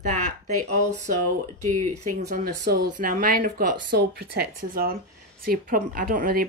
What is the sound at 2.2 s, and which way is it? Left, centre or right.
Speech, right.